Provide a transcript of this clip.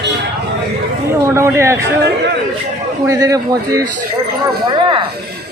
মোটামুটি 120 থেকে 25।